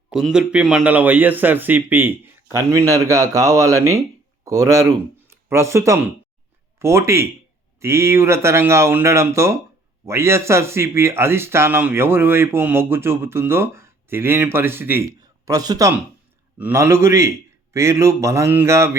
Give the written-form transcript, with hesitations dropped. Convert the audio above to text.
కుందుర్పి మండల వైఎస్ఆర్సీపీ కన్వీనర్గా కావాలని కోరారు. ప్రస్తుతం పోటీ తీవ్రతరంగా ఉండడంతో వైఎస్ఆర్సీపీ అధిష్టానం ఎవరి వైపు మొగ్గు చూపుతుందో తెలియని పరిస్థితి. ప్రస్తుతం నలుగురి పేర్లు బలంగా.